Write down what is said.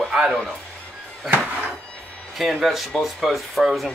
I don't know. Canned vegetables opposed to frozen.